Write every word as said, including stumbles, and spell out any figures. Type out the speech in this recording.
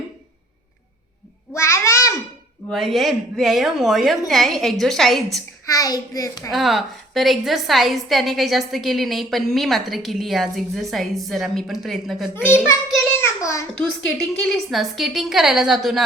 व्यायाम. व्यायाम, व्यायाम, व्यायाम नाही, एक्झरसाइज. हा, एक्सरसाइज. हा, तर एक्झरसाइज त्याने काही जास्त केली नाही, पण मी मात्र केली आज एक्झरसाइज. जरा मी पण प्रयत्न करते. मी पण केली ना पण. तू स्केटिंग केलीस ना? स्केटिंग करायला जातो ना.